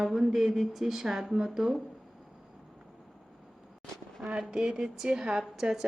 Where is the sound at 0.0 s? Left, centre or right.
Centre.